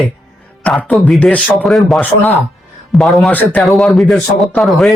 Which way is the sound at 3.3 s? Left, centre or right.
Left.